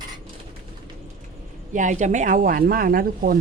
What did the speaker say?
ยายจะไม่เอาหวานมากนะทุกคน